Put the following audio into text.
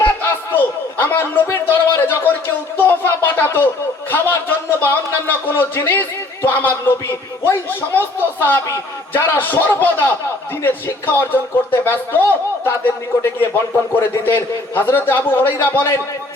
আসতো আমার নবীর দরবারে, যখন কেউ তোহফা পাঠাতো খাওয়ার জন্য বা অন্যান্য কোনো জিনিস, তো আমার নবী ওই সমস্ত সাহাবী যারা সর্বদা দ্বীনের শিক্ষা অর্জন করতে ব্যস্ত তাদের নিকটে গিয়ে বন্টন করে দিতেন। হযরত আবু হুরায়রা বলেন।